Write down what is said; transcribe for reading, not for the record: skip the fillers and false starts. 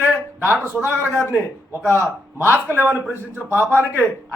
Doctor Sudhakar గారిని ఒక mask లేవని ప్రశ్నించిన పాపానికి.